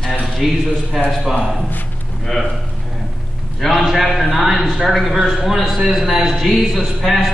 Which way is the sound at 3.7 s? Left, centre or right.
Centre.